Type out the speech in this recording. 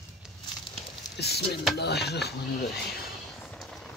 بسم اللہ الرحمن الرحیم۔